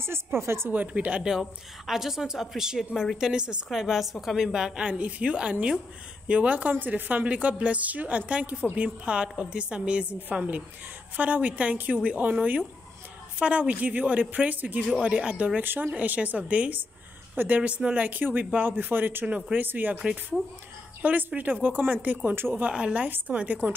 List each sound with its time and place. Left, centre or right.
0.0 s a woman's voice: right
0.7 s a woman's voice: right
1.4 s a woman's voice: centre; by 15.6 s right
15.6 s a woman's voice: right
19.2 s a woman's voice: right
21.0 s a woman's voice: right
22.6 s a woman's voice: centre
23.0 s a woman's voice: right